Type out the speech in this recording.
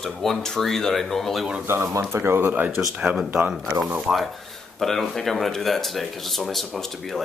And one tree that I normally would have done a month ago that I just haven't done. I don't know why. But I don't think I'm going to do that today because it's only supposed to be like